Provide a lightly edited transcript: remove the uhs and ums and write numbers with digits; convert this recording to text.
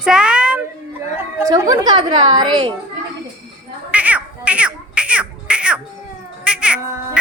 Sam చెవులు కాదురా అరే.